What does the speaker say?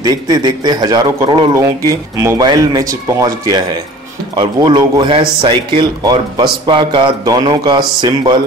देखते देखते हजारों करोड़ों लोगों की मोबाइल में पहुंच गया है और वो लोगो है साइकिल और बसपा का, दोनों का सिंबल।